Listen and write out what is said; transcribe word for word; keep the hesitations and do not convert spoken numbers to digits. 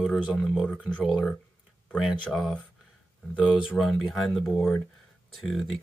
Motors on the motor controller branch off. Those run behind the board to the